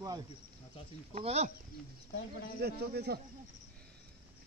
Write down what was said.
को गयो? चोकै छ।